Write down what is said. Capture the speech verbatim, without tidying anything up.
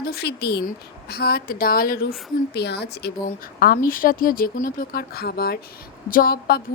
একাদশীর দিন ভাত, ডাল, রসুন, পেঁয়াজ এবং আমিষ জাতীয় যে কোনো প্রকার খাবার, যব বা।